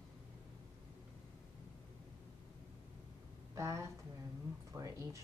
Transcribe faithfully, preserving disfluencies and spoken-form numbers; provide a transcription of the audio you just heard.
Bathroom for each.